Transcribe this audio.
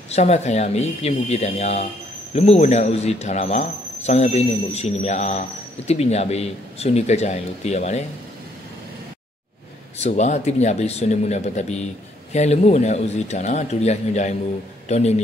ချမှတ်ခံရမည့်ပြစ်မှုပြစ်ဒဏ်များ လူမှုဝန်ထမ်းဦးစီးဌာနမှ ဆောင်ရွက်ပေးနေမှုအခြေအနေများအား အသိပညာပေးဆွေးနွေးကြကြတယ်လို့သိရပါတယ်။ဆိုပါအသိပညာပေးဆွေးနွေးမှုနဲ့ပတ်သက်ပြီး ခရိုင်လူမှုဝန်ထမ်းဦးစီးဌာနဒုတိယညွှန်ကြားရေးမှူးဒေါ်နေ